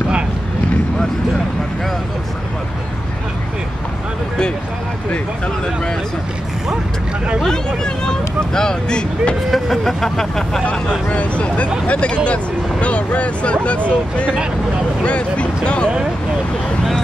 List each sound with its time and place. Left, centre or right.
7.4 s vehicle: centre
9.5 s speech: centre
10.6 s a sound: left
11.8 s speech: left
12.8 s a sound: left
13.8 s speech: left